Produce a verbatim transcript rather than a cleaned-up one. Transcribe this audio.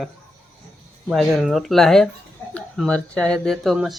બાજરાના રોટલા હે, મરચા હે દેતો મસ્ત.